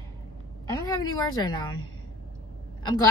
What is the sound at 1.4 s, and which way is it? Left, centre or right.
Speech, centre.